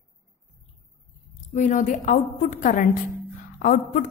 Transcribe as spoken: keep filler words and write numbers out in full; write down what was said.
We know the output current. Output